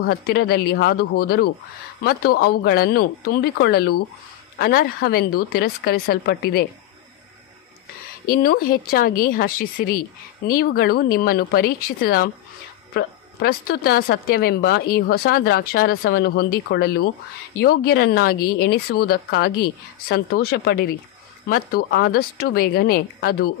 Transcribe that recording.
ಹತ್ತಿರದಲ್ಲಿ ಹಾದು ಹೋದರೂ ಮತ್ತು ಅವುಗಳನ್ನು ತುಂಬಿಕೊಳ್ಳಲು ಅನರ್ಹವೆಂದು ತಿರಸ್ಕರಿಸಲ್ಪಟ್ಟಿದೆ. ಇನ್ನೂ ಹೆಚ್ಚಾಗಿ ಹರ್ಷಿಸಿರಿ, ನೀವುಗಳು ನಿಮ್ಮನ್ನು ಪರೀಕ್ಷಿಸಿದ ಪ್ರಸ್ತುತ ಸತ್ಯವೆಂಬ ಈ ಹೊಸ ದ್ರಾಕ್ಷಾರಸವನ್ನು ಹೊಂದಿಕೊಳ್ಳಲು ಯೋಗ್ಯರನ್ನಾಗಿ ಎಣಿಸುವುದಕ್ಕಾಗಿ ಸಂತೋಷಪಡಿರಿ ಮತ್ತು ಆದಷ್ಟು ಬೇಗನೆ ಅದು.